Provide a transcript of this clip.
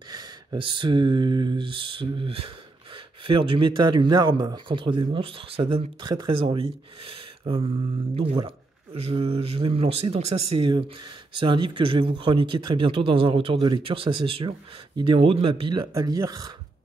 Faire du métal une arme contre des monstres, ça donne très très envie. Donc voilà, je vais me lancer. Donc ça, c'est un livre que je vais vous chroniquer très bientôt dans un retour de lecture, ça c'est sûr. Il est en haut de ma pile à lire.